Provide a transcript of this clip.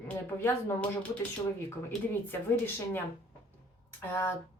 Пов'язано може бути з чоловіком. І дивіться, вирішення.